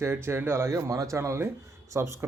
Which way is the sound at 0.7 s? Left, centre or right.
Right.